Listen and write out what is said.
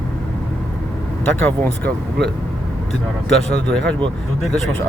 Taka wąska, w ogóle ty dasz radę dojechać, bo ty też masz.